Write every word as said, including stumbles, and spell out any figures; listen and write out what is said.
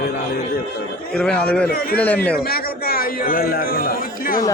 ఇరవై నాలుగు వేలు. పిల్లలు ఏం లేవు? పిల్లలు లేకుండా. పిల్లలు.